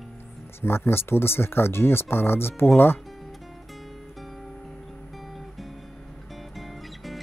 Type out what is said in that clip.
As máquinas todas cercadinhas, paradas por lá.